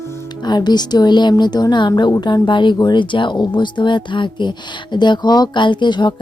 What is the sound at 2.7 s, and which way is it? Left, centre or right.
Speech, left.